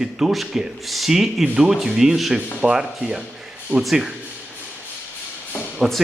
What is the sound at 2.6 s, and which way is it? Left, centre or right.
Speech, centre.